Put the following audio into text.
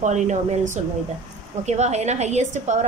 பாலினாமியல்னு சொல்லுவோம் இதை, ஓகேவா? ஏன்னா ஹையஸ்ட் பவர்.